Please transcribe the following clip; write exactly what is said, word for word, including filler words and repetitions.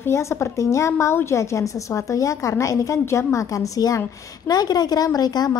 Via sepertinya mau jajan sesuatu ya, karena ini kan jam makan siang. Nah, kira-kira mereka